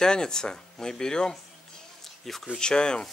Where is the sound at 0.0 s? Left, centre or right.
Centre.